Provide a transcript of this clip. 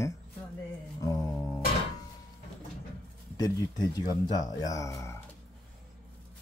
네. 돼지 감자. 야.